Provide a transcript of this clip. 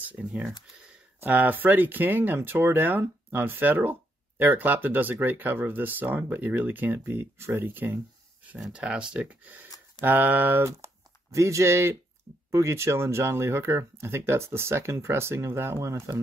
In here. Freddie King, I'm Tore Down on Federal. Eric Clapton does a great cover of this song, but you really can't beat Freddie King. Fantastic. VJ, Boogie Chillin', John Lee Hooker. I think that's the second pressing of that one, if I'm